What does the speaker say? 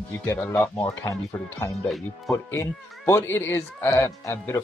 You get a lot more candy for the time that you put in, but it is a bit of